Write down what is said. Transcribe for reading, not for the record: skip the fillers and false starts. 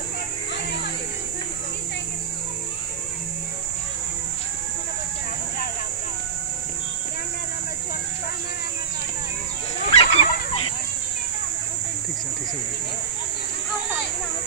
ठिक छ, ठिक छ।